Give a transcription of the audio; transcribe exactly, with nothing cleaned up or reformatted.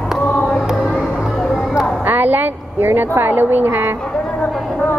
Alan, you're not following, ha?